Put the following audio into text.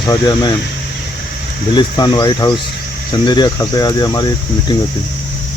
આજે અમે ભીલિસ્તાન white house ચંદેરિયા ખાતે આજે અમારી એક મિટિંગ હતી.